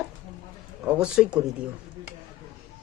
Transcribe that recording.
অবশ্যই করে দিও।